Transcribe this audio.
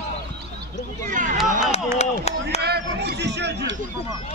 Brawo! Nie, bo musi siedzieć!